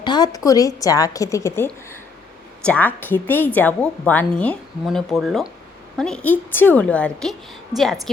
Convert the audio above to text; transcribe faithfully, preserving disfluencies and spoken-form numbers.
হঠাৎ করে চা খেতে খেতে, চা খেতেই যাব বানিয়ে মনে পড়লো, মানে ইচ্ছে হলো আর কি যে আজকে।